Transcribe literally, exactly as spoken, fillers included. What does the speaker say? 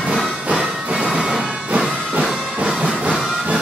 (no speech)